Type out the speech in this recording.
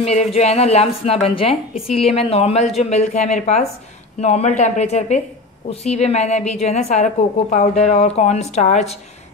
मेरे जो है ना लम्स ना बन जाएं, इसीलिए मैं नॉर्मल जो मिल्क है मेरे पास नॉर्मल टेम्परेचर पे, उसी पे मैंने अभी जो है ना सारा कोको पाउडर और कॉर्न स्टार्च।